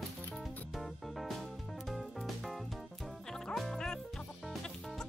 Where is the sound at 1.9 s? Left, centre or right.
Centre.